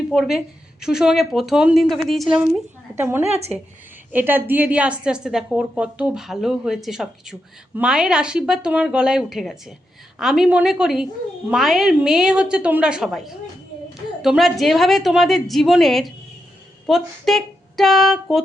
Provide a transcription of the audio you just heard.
পড়বে। সুষমাকে প্রথম দিন তোকে দিয়েছিলাম আমি, এটা মনে আছে? এটা দিয়ে দিয়ে আস্তে আস্তে দেখো ওর কত ভালো হয়েছে সব কিছু। মায়ের আশীর্বাদ তোমার গলায় উঠে গেছে। আমি মনে করি মায়ের মেয়ে হচ্ছে তোমরা সবাই। তোমরা যেভাবে তোমাদের জীবনের প্রত্যেকটা।